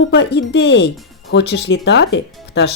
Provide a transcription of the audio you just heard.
Купа ідей. Хочеш літати?